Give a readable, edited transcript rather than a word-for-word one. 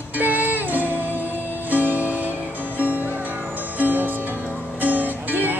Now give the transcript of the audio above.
Babe. You.